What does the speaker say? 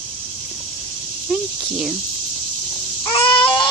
Thank you.